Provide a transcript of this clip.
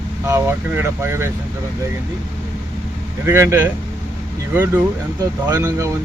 ఆ వర్క్ని కూడా పర్యవేక్షించడం జరిగింది. ఎందుకంటే ఈ రోడ్డు ఎంతో దారుణంగా ఉంది.